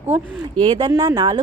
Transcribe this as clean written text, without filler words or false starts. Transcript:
ఏదన్నా నాలుగు.